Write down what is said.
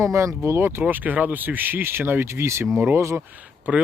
Момент було трошки градусів 6 чи навіть 8 морозу при.